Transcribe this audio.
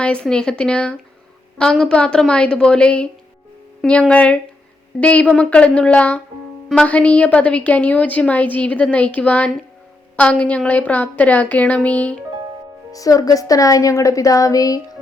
സ്നേഹത്തിന് അങ്ങ് പാത്രമായതുപോലെ ഞങ്ങൾ ദൈവമക്കളെന്നുള്ള മഹനീയ പദവിക്ക് അനുയോജ്യമായി ജീവിതം നയിക്കുവാൻ അങ്ങ് ഞങ്ങളെ പ്രാപ്തരാക്കണമേ. സ്വർഗസ്ഥനായ ഞങ്ങളുടെ പിതാവേ,